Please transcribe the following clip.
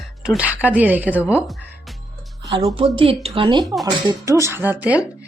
একটু ঢাকা দিয়ে রেখে দেবো। আর উপর দিয়ে একটুখানি অল্প একটু সাদা তেল।